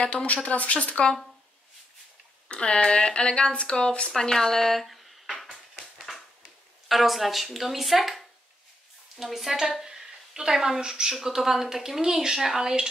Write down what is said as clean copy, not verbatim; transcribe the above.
Ja to muszę teraz wszystko elegancko, wspaniale rozlać do misek, do miseczek. Tutaj mam już przygotowane takie mniejsze, ale jeszcze